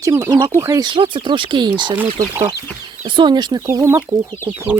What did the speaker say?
Ну, макуха і шрот — це трошки інше. Ну, тобто соняшникову макуху купую.